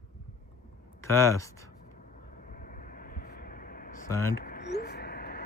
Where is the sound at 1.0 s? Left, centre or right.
Centre.